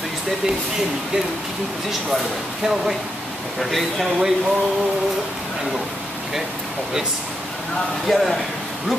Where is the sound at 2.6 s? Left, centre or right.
Centre.